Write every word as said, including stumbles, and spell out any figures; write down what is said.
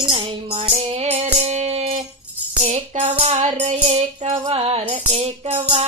નહીં મળે રે. એક વાર, એક વાર, એક વાર.